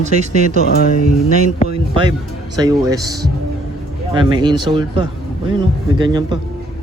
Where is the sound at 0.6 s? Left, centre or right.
Left.